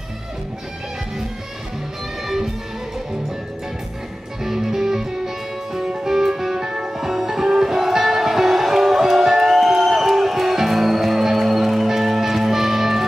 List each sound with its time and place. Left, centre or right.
2.2 s music: centre
4.4 s music: centre
5.9 s music: right
6.1 s music: centre